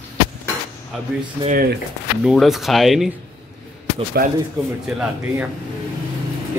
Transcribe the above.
अभी इसने नूडल्स खाए नहीं तो पहले इसको मिर्चें लग गई हैं।